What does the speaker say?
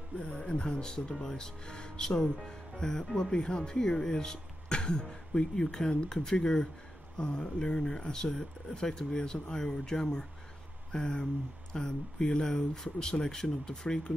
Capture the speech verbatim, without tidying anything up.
uh, enhance the device. So uh, what we have here is we you can configure uh, Learner as a effectively as an I R jammer, um, and we allow for selection of the frequency.